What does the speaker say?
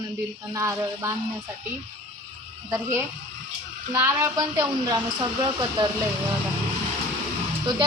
दिलं नारळ बांधण्यासाठी, तर हे नारळ पण त्या उंदरानं सगळं कतरलंय बघा. तो त्या.